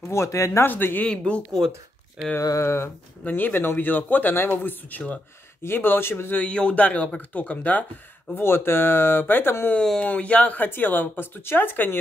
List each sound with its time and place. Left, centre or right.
0.1 s speech: left
0.7 s speech: left
1.0 s speech: centre
2.6 s speech: left
3.3 s speech: left
6.3 s speech: centre
8.4 s speech: left
9.8 s speech: centre
10.0 s speech: left